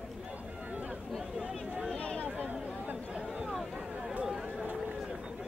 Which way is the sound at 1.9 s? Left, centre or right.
Left.